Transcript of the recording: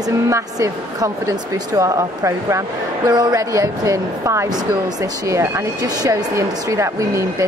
It's a massive confidence boost to our programme. We're already opening 5 schools this year, and it just shows the industry that we mean business.